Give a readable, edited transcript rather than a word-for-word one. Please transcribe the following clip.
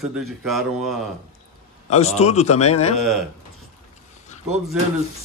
Se dedicaram ao estudo também, né? É. Todos eles.